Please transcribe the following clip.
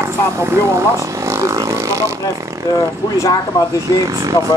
Staat op Johan Las. Dus die doet wat dat betreft goede zaken, maar het is James, of